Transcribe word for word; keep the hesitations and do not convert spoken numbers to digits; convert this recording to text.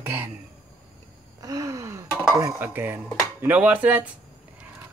Again. Crab again. You know what's that?